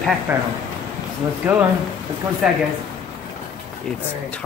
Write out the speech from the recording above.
Pack battle. So let's go inside, guys. It's